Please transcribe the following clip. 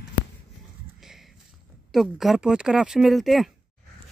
तो घर पहुंचकर आपसे मिलते हैं।